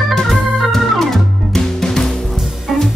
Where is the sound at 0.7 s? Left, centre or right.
Centre.